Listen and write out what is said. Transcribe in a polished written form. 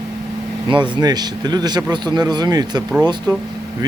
Нас знищити. Люди ще просто не розуміють, це просто.